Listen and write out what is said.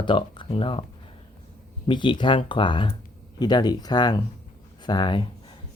โตะข้างนอก มิกิข้างขวา ฮิดาริข้าง ซ้าย